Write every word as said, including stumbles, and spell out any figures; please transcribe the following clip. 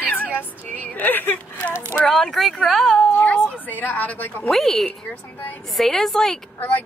P T S D. We're on Greek Row. Did you guys see Zeta added like a whole Wait. Or something? Zeta's like, or like.